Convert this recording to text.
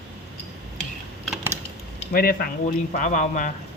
ไม่ได้สั่ง O-ring ฝาวาล์วมา